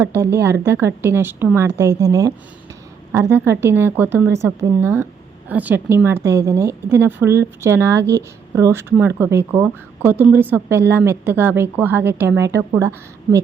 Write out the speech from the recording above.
ಕಟ್ಟಲ್ಲಿ ಅರ್ಧ ಕಟ್ಟಿನಷ್ಟು ಮಾಡ್ತಾಯಿದ್ದೇನೆ. ಅರ್ಧ ಕಟ್ಟಿನ ಕೊತ್ತಂಬರಿ ಸೊಪ್ಪಿನ ಚಟ್ನಿ ಮಾಡ್ತಾಯಿದ್ದೇನೆ. ಇದನ್ನು ಫುಲ್ ಚೆನ್ನಾಗಿ ರೋಸ್ಟ್ ಮಾಡ್ಕೋಬೇಕು. ಕೊತ್ತಂಬರಿ ಸೊಪ್ಪೆಲ್ಲ ಮೆತ್ತಗಾಗಬೇಕು, ಹಾಗೆ ಟೊಮ್ಯಾಟೊ ಕೂಡ.